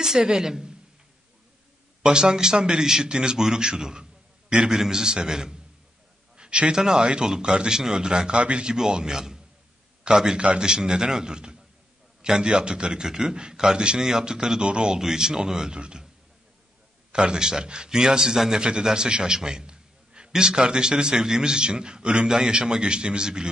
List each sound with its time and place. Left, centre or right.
0.0 s a man's voice: centre
2.0 s a man's voice: centre
6.3 s a sound: right
6.8 s a man's voice: centre
8.7 s a man's voice: centre
17.1 s a man's voice: right